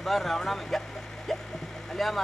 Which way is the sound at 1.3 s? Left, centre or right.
Centre.